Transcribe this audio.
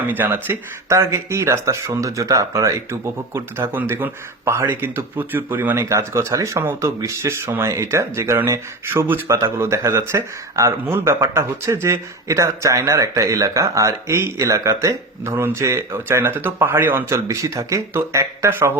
আমি জানাচ্ছি। তার আগে এই রাস্তার সৌন্দর্যটা আপনারা একটু উপভোগ করতে থাকুন। দেখুন, পাহাড়ে কিন্তু প্রচুর পরিমাণে গাছগাছালি, সম্ভবত গ্রীষ্মের সময় এটা, যে কারণে সবুজ পাতাগুলো দেখা যাচ্ছে। আর মূল ব্যাপারটা হচ্ছে যে এটা চায়নার একটা এলাকা, আর এই এলাকাতে ধরুন যে চায়নাতে তো পাহাড়ি অঞ্চল বেশি থাকে, তো একটা শহর।